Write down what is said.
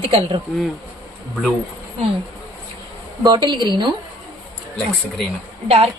Colour. Blue. Bottle green. Lux green. Dark.